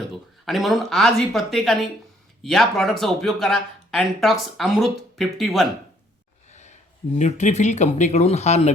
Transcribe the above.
होतो. आणि म्हणून आजही प्रत्येकाने या प्रॉडक्टचा उपयोग करा. अँटॉक्स अमृत 51. न्यूट्रीफिल कंपनीकडून हा.